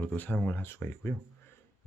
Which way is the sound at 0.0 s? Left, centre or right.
Left.